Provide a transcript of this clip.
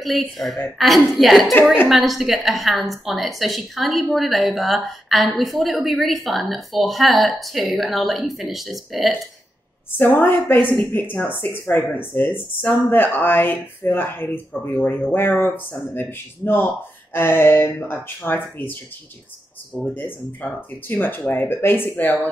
Sorry, babe. And yeah, Tori managed to get her hands on it. So she kindly brought it over, and we thought it would be really fun for her too. And I'll let you finish this bit. So I have basically picked out 6 fragrances, some that I feel like Hayley's probably already aware of, some that maybe she's not. I've tried to be as strategic as possible with this. I'm trying not to give too much away, but basically I